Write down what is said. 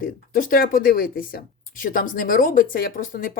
Тож треба подивитися, що там з ними робиться. Я просто не